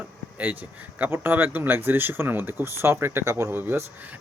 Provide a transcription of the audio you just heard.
এই যে কাপড়টা হবে একদম লাক্সারি শিফনের মধ্যে, খুব সফট একটা কাপড় হবে ভিউয়ার্স।